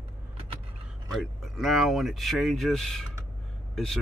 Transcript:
Right now, when it changes, it's